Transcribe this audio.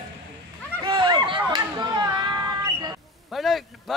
Balik.